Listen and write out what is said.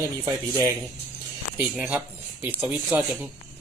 จะมีไฟสีแดง ติดนะครับ ปิดสวิตช์ก็จะ